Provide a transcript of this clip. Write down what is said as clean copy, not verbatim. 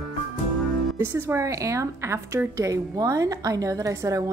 This is where I am after day one. I know that I said I